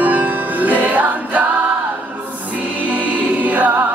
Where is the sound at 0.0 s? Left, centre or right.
Right.